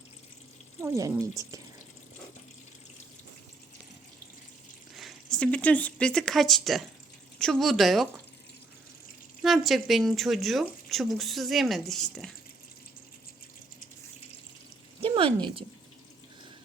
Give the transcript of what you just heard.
Oy annecik. İşte bütün sürprizi kaçtı. Çubuğu da yok. Ne yapacak benim çocuğum? Çubuksuz yemedi işte. Değil mi anneciğim?